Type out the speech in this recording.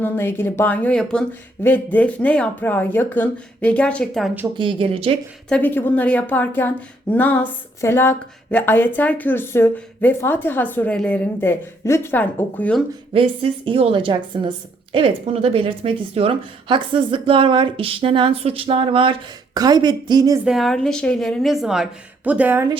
Bununla ilgili banyo yapın ve defne yaprağı yakın ve gerçekten çok iyi gelecek. Tabii ki bunları yaparken Nas, Felak ve Ayetel Kürsü ve Fatiha surelerini de lütfen okuyun ve siz iyi olacaksınız. Evet, bunu da belirtmek istiyorum. Haksızlıklar var, işlenen suçlar var, kaybettiğiniz değerli şeyleriniz var. Bu değerli